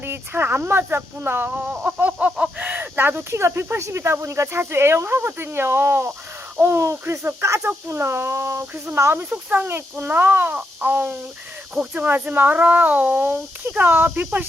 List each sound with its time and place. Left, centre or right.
0.0 s speech: right
9.5 s speech: right